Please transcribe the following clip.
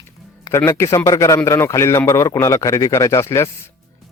तर नक्की संपर्क करा मित्रांनो खालील नंबरवर कुणाला खरेदी करायचं असल्यास.